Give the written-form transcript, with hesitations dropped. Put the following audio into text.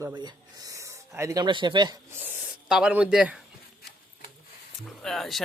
আর এদিকে আমরা শেফে তাওয়ার মধ্যে।